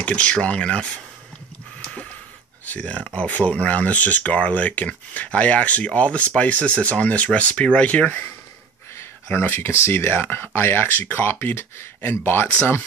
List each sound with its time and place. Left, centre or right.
0.0 s speech: left
2.6 s speech: left
8.9 s speech: left